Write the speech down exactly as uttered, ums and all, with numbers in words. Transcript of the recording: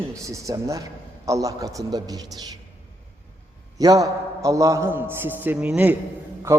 Sistemler Allah katında birdir. Ya Allah'ın sistemini